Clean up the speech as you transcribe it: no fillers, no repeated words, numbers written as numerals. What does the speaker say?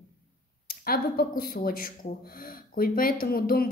А бы по кусочку. И поэтому дом.